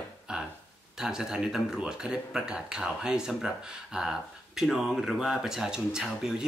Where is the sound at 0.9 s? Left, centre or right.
Centre.